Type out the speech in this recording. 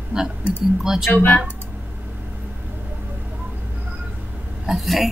Look, we can glitch them out. Okay.